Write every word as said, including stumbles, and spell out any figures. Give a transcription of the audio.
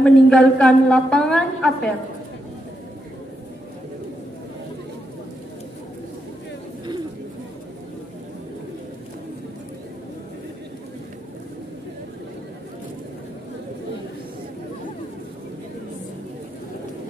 Meninggalkan lapangan apel.